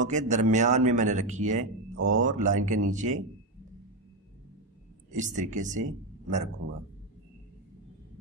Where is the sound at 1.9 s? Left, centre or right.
Right.